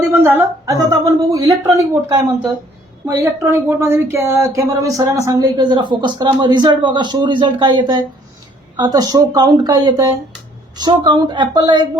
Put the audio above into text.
पण झालं. आता आपण बघू इलेक्ट्रॉनिक बोट काय म्हणतं. मग इलेक्ट्रॉनिक बोटमध्ये मी कॅमेरामॅन सरांना सांगले, इकडे जरा फोकस करा. मग रिझल्ट बघा, शो रिझल्ट काय येत आहे. आता शो काउंट काय येत आहे. शो काउंट ॲपलला एक.